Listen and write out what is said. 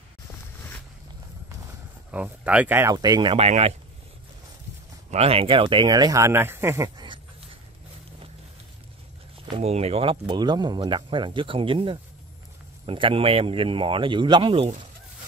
Tới cái đầu tiên nè bạn ơi. Mở hàng cái đầu tiên này lấy hên nè. Cái mương này có lóc bự lắm mà mình đặt mấy lần trước không dính đó. Mình canh me mình rình mò nó dữ lắm luôn.